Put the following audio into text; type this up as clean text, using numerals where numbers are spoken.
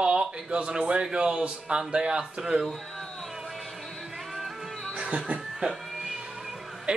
It goes on away goals and they are through.